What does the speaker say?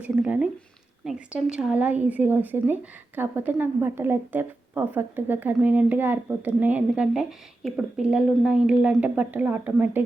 కానీ next time చాలా ఈజీగా వస్తుంది. కాకపోతే నాకు బట్టలు అయితే పర్ఫెక్ట్గా కన్వీనియంట్గా ఆరిపోతున్నాయి. ఎందుకంటే ఇప్పుడు పిల్లలు ఉన్న ఇల్లు అంటే బట్టలు ఆటోమేటిక్గా.